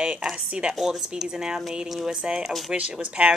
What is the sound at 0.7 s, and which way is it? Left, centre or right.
Speech, centre.